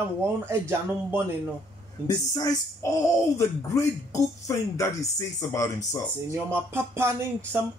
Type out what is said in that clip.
Wɔn agyanom bɔne no nti. Besides all the great good thing that he says about himself. Sɛ nneɛma papa ne nsɛm.